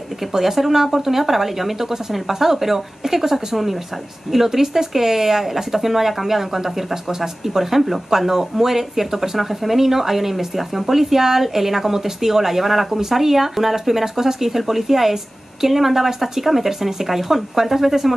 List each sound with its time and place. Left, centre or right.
0.2 s speech: centre